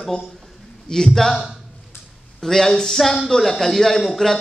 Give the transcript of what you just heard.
Y está realzando la calidad democrática.